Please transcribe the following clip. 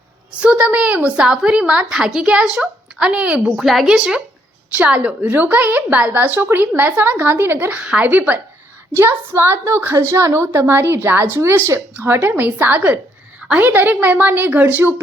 શું તમે મુસાફરીમાં થાકી ગયા છો અને ભૂખ લાગી છે? ચાલો રોકાઈએ બાલવા ચોકડી, મહેસાણા ગાંધીનગર હાઈવે પર, જ્યાં સ્વાદનો ખજાનો તમારી રાહ જુએ છે. હોટેલ મહીસાગર. અહીં દરેક મહેમાનને ઘર જેવું.